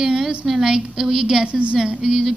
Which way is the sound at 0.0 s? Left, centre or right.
Centre.